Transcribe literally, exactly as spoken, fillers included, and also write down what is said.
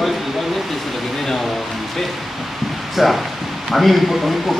Igualmente eso es lo que menos sé. O sea, a mí me importa muy poco.